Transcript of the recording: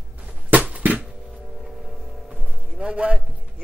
You know what?